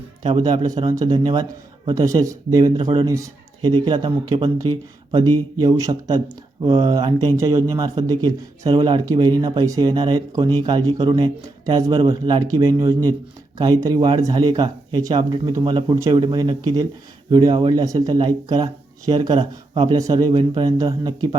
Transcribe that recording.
त्याबद्दल आपल्या सर्वांचं धन्यवाद. व तसेच देवेंद्र फडणवीस हे देखील आता मुख्यमंत्रीपदी येऊ शकतात व आणि त्यांच्या योजनेमार्फत देखील सर्व लाडकी बहिणींना पैसे येणार आहेत, कोणीही काळजी करू नये. त्याचबरोबर लाडकी बहीण योजनेत काहीतरी वाढ झाली का याची अपडेट मी तुम्हाला पुढच्या व्हिडिओमध्ये नक्की देईल. व्हिडिओ आवडला असेल तर लाईक करा, शेअर करा व आपल्या सर्व बहिणींपर्यंत नक्की.